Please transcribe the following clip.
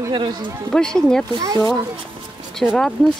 Больше нету, все. Вчера одну.